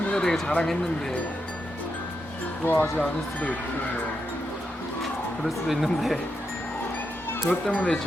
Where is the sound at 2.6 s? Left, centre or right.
Left.